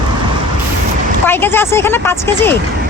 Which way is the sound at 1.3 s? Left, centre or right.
Centre.